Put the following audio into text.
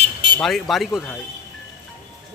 বাড়ি কোথায়?